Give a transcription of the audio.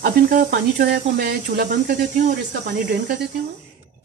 अब इनका पानी जो है वो मैं चूल्हा बंद कर देती हूँ और इसका पानी ड्रेन कर देती हूँ।